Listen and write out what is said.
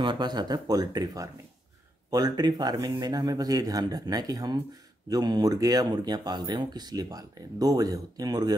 हमारे पास आता है poultry farming. Poultry farming में ना हमें बस ये ध्यान रखना है कि हम जो मुर्गे या मुर्गियां पाल रहे हैं वो किस लिए पाल रहे हैं। दो वजह होती है मुर्गे।